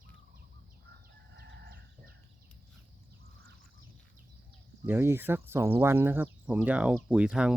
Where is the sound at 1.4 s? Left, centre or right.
Right.